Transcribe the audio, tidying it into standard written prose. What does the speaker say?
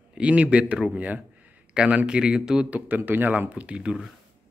Ini bedroomnya. Kanan kiri itu untuk tentunya lampu tidur.